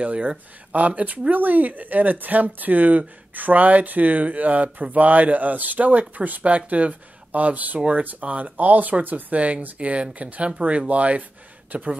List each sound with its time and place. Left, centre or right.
0.0 s speech: right